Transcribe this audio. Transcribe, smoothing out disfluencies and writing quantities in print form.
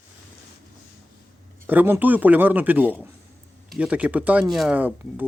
Ремонтую полімерну підлогу. Є таке питання.